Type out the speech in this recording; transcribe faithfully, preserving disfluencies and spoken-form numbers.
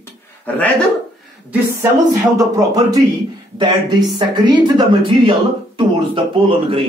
Rather, these cells have the property that they secrete the material towards the pollen grain.